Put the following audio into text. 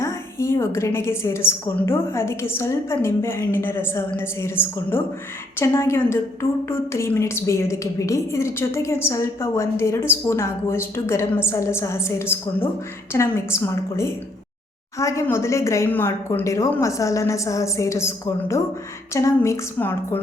ಈ ಒಗ್ಗರಣೆಗೆ ಸೇರಿಸ್ಕೊಂಡು ಅದಕ್ಕೆ ಸ್ವಲ್ಪ ನಿಂಬೆಹಣ್ಣಿನ ರಸವನ್ನು ಸೇರಿಸ್ಕೊಂಡು ಚೆನ್ನಾಗಿ ಒಂದು 2 to 3 minutes ಬೇಯೋದಕ್ಕೆ ಬಿಡಿ. ಇದ್ರ ಜೊತೆಗೆ ಒಂದು ಸ್ವಲ್ಪ ಒಂದೆರಡು ಸ್ಪೂನ್ ಆಗುವಷ್ಟು ಗರಂ ಮಸಾಲ ಸಹ ಸೇರಿಸ್ಕೊಂಡು ಚೆನ್ನಾಗಿ ಮಿಕ್ಸ್ ಮಾಡ್ಕೊಳ್ಳಿ. ಹಾಗೆ ಮೊದಲೇ ಗ್ರೈಂಡ್ ಮಾಡ್ಕೊಂಡಿರೋ ಮಸಾಲಾನ ಸಹ ಸೇರಿಸ್ಕೊಂಡು ಚೆನ್ನಾಗಿ ಮಿಕ್ಸ್ ಮಾಡಿಕೊಂಡು.